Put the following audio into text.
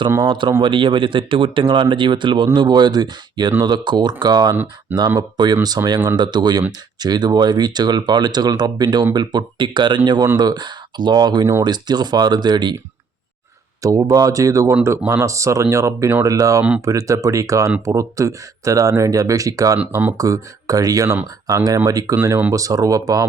എത്രമാത്രം വലിയ വലിയ തെറ്റുകുറ്റങ്ങളാണ് എന്റെ ജീവിതത്തിൽ വന്നുപോയത് എന്നതൊക്കെ ഓർക്കാൻ നാം എപ്പോഴും സമയം കണ്ടെത്തുകയും ചെയ്തു പോയ വീഴ്ചകൾ പാളിച്ചകൾ റബ്ബിന്റെ മുമ്പിൽ പൊട്ടിക്കരഞ്ഞുകൊണ്ട് അള്ളാഹുവിനോട് ഇസ്തിഗ്ഫാർ തേടി തൗബ ചെയ്തുകൊണ്ട് മനസ്സറിഞ്ഞ റബ്ബിനോടെല്ലാം പൊരുത്തപ്പെടിക്കാൻ, പുറത്ത് തരാൻ വേണ്ടി അപേക്ഷിക്കാൻ നമുക്ക് കഴിയണം. അങ്ങനെ മരിക്കുന്നതിന് മുമ്പ് സർവ്വ പാപ.